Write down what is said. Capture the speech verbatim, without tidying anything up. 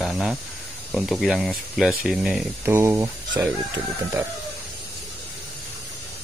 Sana. Untuk yang sebelah sini itu saya dulu bentar.